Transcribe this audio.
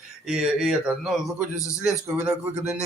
І это, ну, виходить за Зеленського, ви виконує не.